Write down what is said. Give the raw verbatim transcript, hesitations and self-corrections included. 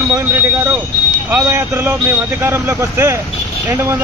జగన్మోహన్ రెడ్డి గారు పాదయాత్రలో మేము అధికారంలోకి వస్తే రెండు వందల.